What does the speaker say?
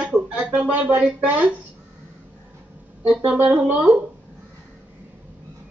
দেখো, এক নম্বর বাড়ির কাজ, এক নম্বর হলো।